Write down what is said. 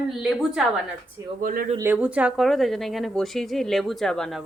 লেবু চা বানাচ্ছি। ও বললো একটু লেবু চা করো, তাই জন্য এখানে বসিয়েছি, লেবু চা বানাবো।